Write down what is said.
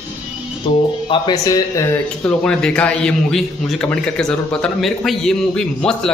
तो आप में से कितने लोगों ने देखा है ये मूवी, मुझे कमेंट करके ज़रूर बताना। मेरे को भाई ये मूवी मस्त लगा।